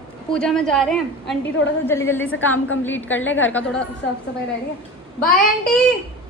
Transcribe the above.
पूजा में जा रहे हैं आंटी, थोड़ा सा जल्दी जल्दी से काम कंप्लीट कर ले, घर का थोड़ा साफ सफाई रह रही है। Bye aunty.